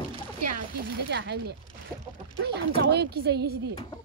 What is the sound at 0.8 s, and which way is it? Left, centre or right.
Speech, right.